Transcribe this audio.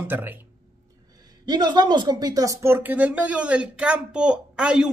Monterrey. Y nos vamos, compitas, porque en el medio del campo hay un